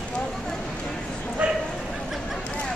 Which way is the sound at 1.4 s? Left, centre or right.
Right.